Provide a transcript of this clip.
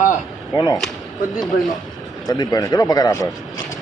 કોનો? પ્રદીપભાઈનો. પ્રદીપભાઈને કેટલો પગાર આપે?